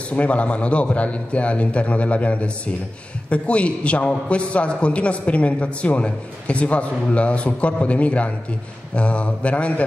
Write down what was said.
Assumeva la manodopera all'interno della Piana del Sele. Per cui, diciamo, questa continua sperimentazione che si fa sul corpo dei migranti veramente.